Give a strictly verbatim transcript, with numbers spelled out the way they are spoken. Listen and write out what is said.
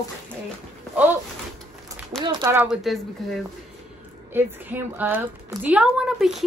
Okay. Oh, we gonna start off with this because it came up. Do y'all want a bikini?